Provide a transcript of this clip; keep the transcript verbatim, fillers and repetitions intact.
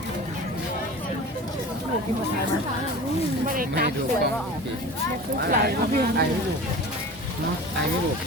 ไม่ดูกล้องสิ ไอ้ไม่ลูก ไอ้ไม่ลูก